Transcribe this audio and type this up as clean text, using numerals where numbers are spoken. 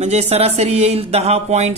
म्हणजे सरासरी येईल 10.